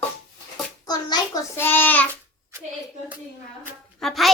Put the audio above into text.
กดไลค์กดแชร์ พระเอกตัวจริงมาแล้วครับ อภัย